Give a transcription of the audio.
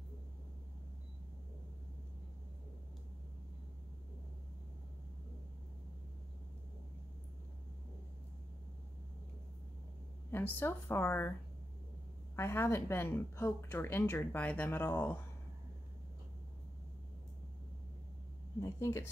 And so far, I haven't been poked or injured by them at all. And I think it's